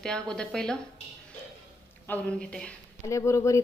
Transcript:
त्या अगोदर पहिलं आवरून घेते. आल्याबरोबर.